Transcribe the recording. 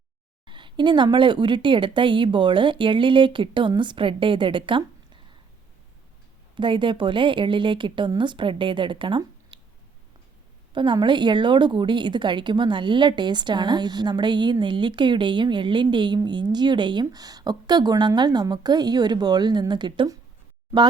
ഇനി നമ്മൾ ഉരുട്ടിയെടുത്ത ഈ ബോള് എള്ളിലേക്കിട്ട് ഒന്ന് സ്പ്രെഡ് ചെയ്തെടുക്കാം. ഇതേപോലെ എള്ളിലേക്കിട്ട് ഒന്ന് സ്പ്രെഡ് ചെയ്തെടുക്കണം. അപ്പോൾ നമ്മൾ എള്ളോട് കൂടി ഇത് കഴിക്കുമ്പോൾ നല്ല ടേസ്റ്റാണ്. നമ്മുടെ ഈ നെല്ലിക്കയുടെയും എള്ളിന്റെയും ഇഞ്ചിയുടെയും ഒക്കെ ഗുണങ്ങൾ നമുക്ക് ഈ ഒരു ബോളിൽ നിന്ന് കിട്ടും.